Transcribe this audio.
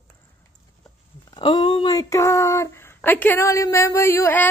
Oh my God, I cannot remember you.